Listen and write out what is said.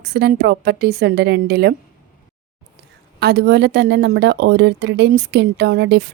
Oxidant properties ഉണ്ട് രണ്ടിലും. അതുപോലെ തന്നെ നമ്മുടെ ഓരോരുത്തരുടെയും സ്കിൻ ടോൺ.